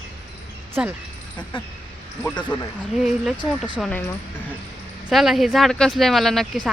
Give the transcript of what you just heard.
चला. मोठं सोनं आहे. अरे, लयच मोठं सोनं आहे मग. चला, हे झाड कसलं आहे मला नक्की सांग.